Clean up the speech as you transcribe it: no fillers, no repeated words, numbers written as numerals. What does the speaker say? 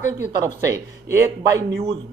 की तरफ से एक बाई न्यूज।